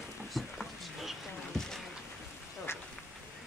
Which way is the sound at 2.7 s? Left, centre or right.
Left.